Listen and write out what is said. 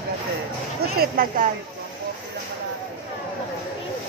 Pusit magkano?